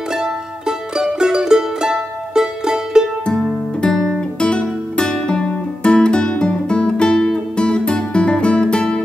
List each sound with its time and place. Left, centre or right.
0.1 s music: centre
3.3 s music: centre